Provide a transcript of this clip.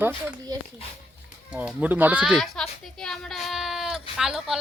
দিয়েছি। ও, মটরশুঁটি। সব থেকে আমরা কালো কলা।